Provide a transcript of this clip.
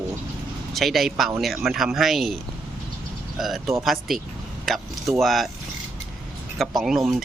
ใช้ไดร์เป่าเนี่ยมันทำให้ ตัวพลาสติกกับตัว กระป๋องนม